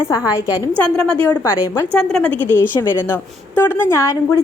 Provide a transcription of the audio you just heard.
സഹായിക്കാനും ചന്ദ്രമതിയോട് പറയുമ്പോൾ ചന്ദ്രമതിക്ക് ദേഷ്യം വരുന്നു. തുടർന്ന് ഞാനും കൂടി